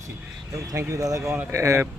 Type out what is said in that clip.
এবং thank you দাদাকে অনেক।